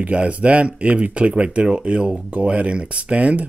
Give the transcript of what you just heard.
You guys that if you click right there, it'll go ahead and extend.